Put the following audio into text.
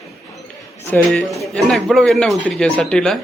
சரி, என்ன இவ்வளவு எண்ணெய் ஊற்றிருக்கிய சட்டியில்?